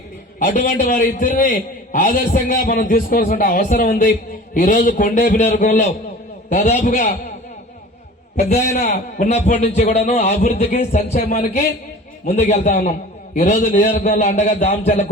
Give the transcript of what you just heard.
అటువంటి వారి ఇద్దరిని ఆదర్శంగా మనం తీసుకోవాల్సిన అవసరం ఉంది. ఈ రోజు కొండేపి నియోజకవర్గంలో దాదాపుగా పెద్ద ఆయన ఉన్నప్పటి నుంచి కూడాను అభివృద్ధికి సంక్షేమానికి ముందుకు వెళ్తా ఉన్నాం. ఈ రోజు నియోజకవర్గంలో అండగా దామచర్ల.